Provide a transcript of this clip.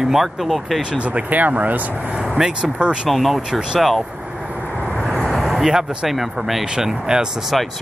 You mark the locations of the cameras, make some personal notes yourself. You have the same information as the site.